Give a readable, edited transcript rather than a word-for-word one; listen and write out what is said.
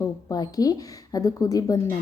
ಉಪ್ಪು ಹಾಕಿ ಅದು ಕುದಿ ಬಂದ.